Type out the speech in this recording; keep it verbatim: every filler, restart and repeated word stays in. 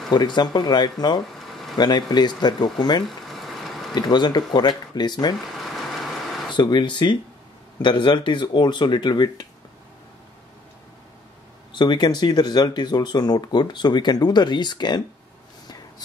For example, right now when I place the document, it wasn't a correct placement. So we'll see the result is also little bit, so we can see the result is also not good. So we can do the rescan.